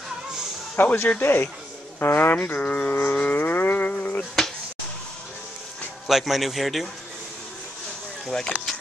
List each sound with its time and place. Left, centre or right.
0.7 s speech: left
2.9 s speech: left
3.3 s a sound: left
6.0 s a man's voice: centre
8.3 s speech: centre